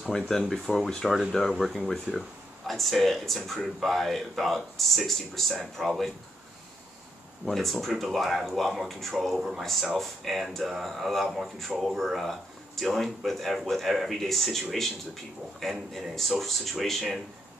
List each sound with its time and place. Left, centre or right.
0.1 s speech: centre
7.4 s speech: centre
15.9 s speech: centre